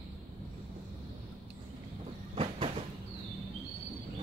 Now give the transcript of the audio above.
(no speech)